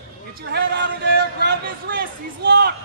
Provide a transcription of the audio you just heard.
Get your head out of there. Grab his wrist. He's locked.